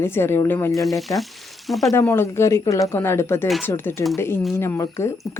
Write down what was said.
ചെറിയ ഉള്ളിയും വലിയ ഉള്ളിയൊക്കെ. അപ്പോൾ അതാ മുളക് കറിക്കുള്ളതൊക്കെ ഒന്ന് അടുപ്പത്ത് വെച്ച് കൊടുത്തിട്ടുണ്ട്. ഇനി നമ്മൾക്ക്